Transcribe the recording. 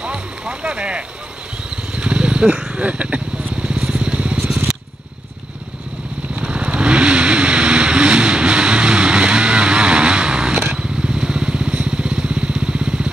パンだね。